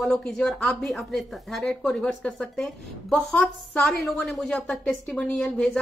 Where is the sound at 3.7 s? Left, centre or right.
Centre.